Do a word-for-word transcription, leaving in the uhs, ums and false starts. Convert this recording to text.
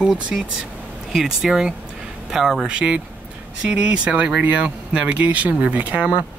Cooled seats, heated steering, power rear shade, C D, satellite radio, navigation, rear view camera.